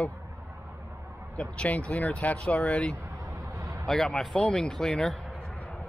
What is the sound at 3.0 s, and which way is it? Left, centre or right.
Vehicle, right.